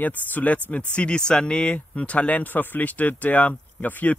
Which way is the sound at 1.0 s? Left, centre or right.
Centre.